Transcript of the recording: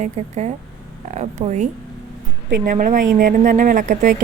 ക്കൊക്കെ പോയി. പിന്നെ നമ്മൾ വൈകുന്നേരം തന്നെ വിളക്കത്ത്.